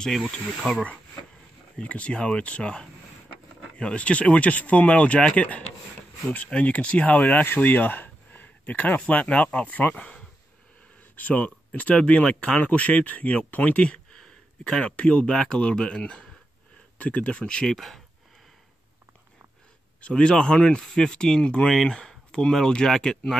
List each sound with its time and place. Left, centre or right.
0.0 s speech: centre
1.8 s speech: left; by 18.0 s centre
20.0 s speech: centre